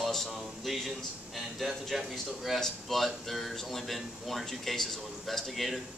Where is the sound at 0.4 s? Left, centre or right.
Centre.